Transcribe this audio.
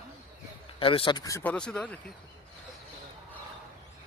Era o estádio principal da cidade aqui.